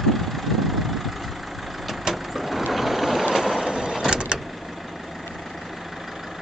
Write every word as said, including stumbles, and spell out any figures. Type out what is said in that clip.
(no speech)